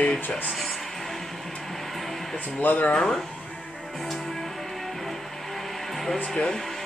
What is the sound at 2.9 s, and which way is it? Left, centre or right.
Speech, centre.